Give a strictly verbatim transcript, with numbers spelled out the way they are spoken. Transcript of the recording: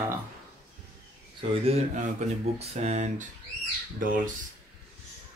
So இது கொஞ்சம் books and dolls.